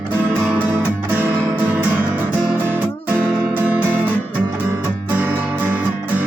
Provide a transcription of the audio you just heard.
(no speech)